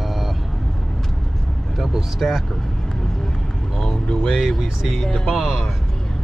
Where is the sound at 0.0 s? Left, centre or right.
Centre.